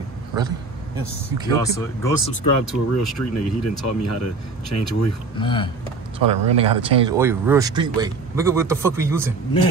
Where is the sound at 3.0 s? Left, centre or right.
Left.